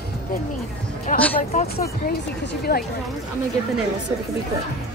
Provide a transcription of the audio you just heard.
Than me. And I was like, that's so crazy, because you'd be like, I'm gonna get the nails so it can be quick.